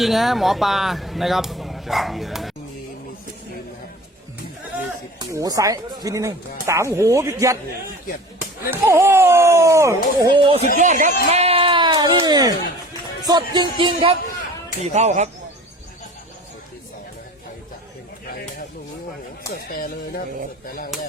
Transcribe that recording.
ริงฮะหมอปลานะครับ มี10ทีมนะครับ มี10ทีม โอ้โหไซส์พี่นิดนึงสามโอ้โหพี่เกียรติ เกียรติ โอ้โห โอ้โห สุดยอดครับแม่ นี่ สดจริง ๆ ครับ4 เท่าครับ ที่สองนะครับใครจะเป็นใครนะครับลูกนี้โอ้โหเสิร์ฟแปรเลยนะครับเสิร์ฟแปรล่างแรก